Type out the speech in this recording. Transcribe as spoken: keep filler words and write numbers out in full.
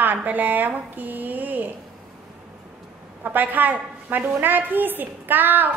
านไปแล้วเมื่อกี้ ต่อไปค่ะ มาดูหน้าที่ สิบเก้า